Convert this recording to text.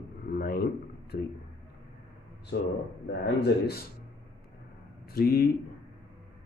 9 3. So the answer is 3.